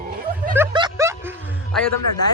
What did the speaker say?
અહીંયા તમને.